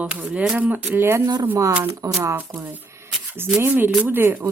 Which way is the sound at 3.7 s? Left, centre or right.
Right.